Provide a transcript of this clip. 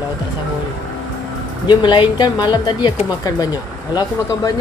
Kalau tak sahur ni. Dia melainkan malam tadi aku makan banyak. Kalau aku makan banyak.